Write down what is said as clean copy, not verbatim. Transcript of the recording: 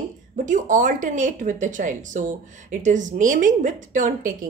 but you alternate with the child. So it is naming with turn taking.